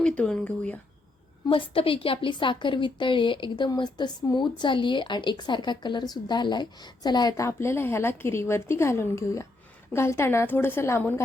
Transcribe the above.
वितळून घेऊया. मस्तपैकी आपली साखर वितळली आहे, एकदम मस्त स्मूथ झाली आहे आणि एकसारखा कलरसुद्धा आला आहे. चला, आता आपल्याला ह्याला खिरीवरती घालून घेऊया. घालताना थोडंसं लांबून.